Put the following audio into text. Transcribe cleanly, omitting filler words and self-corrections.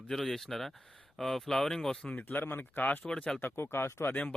Observe చేసినారా? Flowering వస్తుంది మిత్రులారా. మనకి కాస్ట్ కూడా చాలా తక్కువ కాస్ట్. అదేం.